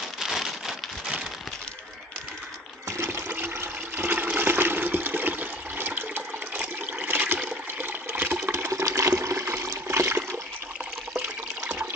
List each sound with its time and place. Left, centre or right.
0.2 s a sound: centre
3.3 s toilet flush: right
4.4 s water: right
7.3 s toilet flush: right
8.5 s water: right
8.8 s water: right
11.6 s toilet flush: right